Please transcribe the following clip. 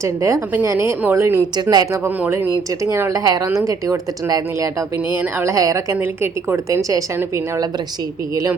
അപ്പം ഞാൻ മോള് എണീറ്റിട്ടുണ്ടായിരുന്നു. അപ്പം മോള് എണീറ്റിട്ട് ഞാൻ അവളുടെ ഹെയർ ഒന്നും കെട്ടി കൊടുത്തിട്ടുണ്ടായിരുന്നില്ല കേട്ടോ. പിന്നെ ഞാൻ അവളെ ഹെയറൊക്കെ എന്തെങ്കിലും കെട്ടി കൊടുത്തതിന് ശേഷമാണ് പിന്നെ അവളെ ബ്രഷ് ചെയ്യിപ്പിക്കലും.